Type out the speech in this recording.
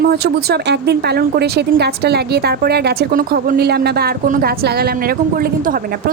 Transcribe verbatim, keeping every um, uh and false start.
মহোৎসব উৎসব একদিন পালন করে সেদিন গাছটা লাগিয়ে তারপরে আর গাছের কোনো খবর নিলাম না বা আর কোনো গাছ লাগালাম না, এরকম করলে কিন্তু হবে না।